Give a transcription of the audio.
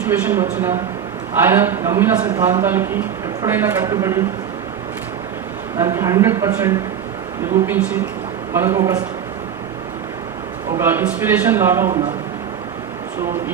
Situation వచ్చినా ఆయన నమ్మిన సిద్ధాంతాలకి ఎప్పుడైనా కట్టుబడి దానికి 100% నిరూపించి మనకు ఒక ఇన్స్పిరేషన్ లాగా ఉన్నారు. సో.